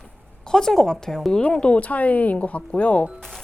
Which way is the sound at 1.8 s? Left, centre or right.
Left.